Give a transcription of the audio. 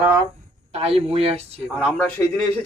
Time হয়ে আসছে। আর আমরা সেই দিনে এসেছি।